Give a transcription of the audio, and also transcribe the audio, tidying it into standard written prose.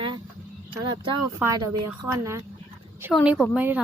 สำหรับเจ้า Fry the Bacon นะ ช่วงนี้ผมไม่ได้ทำ